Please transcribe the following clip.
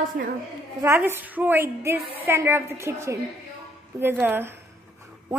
House now. Because I destroyed this center of the kitchen because.